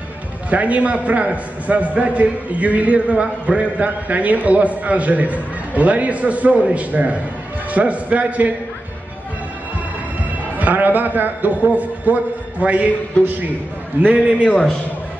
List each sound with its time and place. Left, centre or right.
0.5 s a man's voice: right
10.6 s a man's voice: right
14.0 s a man's voice: right
14.4 s a man's voice: left